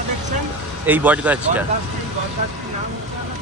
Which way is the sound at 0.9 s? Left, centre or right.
Centre.